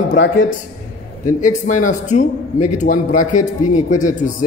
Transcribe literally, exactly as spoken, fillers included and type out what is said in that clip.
Bracket, then x minus two, make it one bracket, being equated to z.